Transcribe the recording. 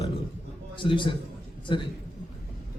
Sudeep sir, sir.